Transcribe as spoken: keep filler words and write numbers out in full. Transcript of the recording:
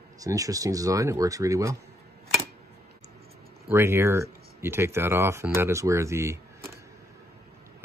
It's an interesting design. It works really well. Right here, you take that off, and that is where the